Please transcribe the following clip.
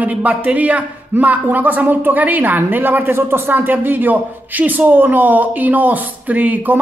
Di batteria, ma una cosa molto carina, nella parte sottostante al video ci sono i nostri comandi.